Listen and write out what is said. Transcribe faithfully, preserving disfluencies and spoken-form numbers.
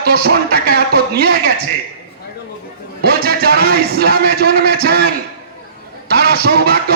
তোষণটাকে এত নিয়ে গেছে, বলছে যারা ইসলামে জন্মেছেন তারা সৌভাগ্য।